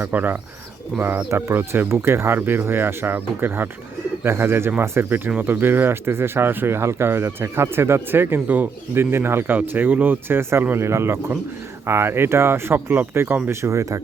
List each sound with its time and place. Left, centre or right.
0.0 s speech: right
9.6 s speech: right